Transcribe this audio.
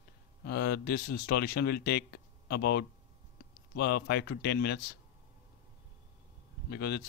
This installation will take about 5 to 10 minutes because it's